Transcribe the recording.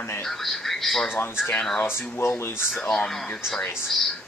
it for as long as you can, or else you will lose your trace.